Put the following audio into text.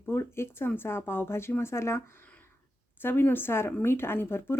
पूड, 1 चमचा पावभाजी मसाला, चवीनुसार मीठ आणि भरपूर.